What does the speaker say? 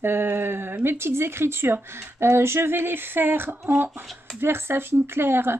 Mes petites écritures, je vais les faire en VersaFine clair.